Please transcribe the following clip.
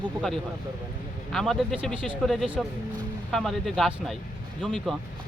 উপকারী হয়। আমাদের দেশে বিশেষ করে যেসব খামারিদের ঘাস নাই, জমি কম,